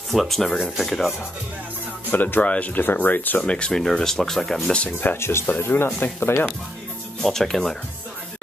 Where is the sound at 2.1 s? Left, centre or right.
Left.